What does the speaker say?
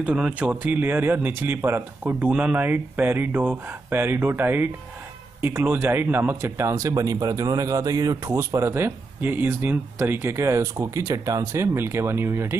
तो उन्होंने चौथी लेयर या निचली परत को डूनानाइट, पेरिडोटाइट, इक्लोजाइट नामक चट्टान से बनी परत। उन्होंने कहा था ये जो ठोस परत है ये इस दिन तरीके के अयस्कों की चट्टान से मिलके बनी हुई है, ठीक।